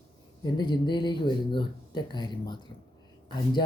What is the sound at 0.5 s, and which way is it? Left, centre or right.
Speech, centre.